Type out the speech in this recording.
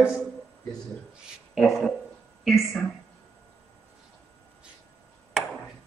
Yes, sir. Yes, sir. Yes, sir.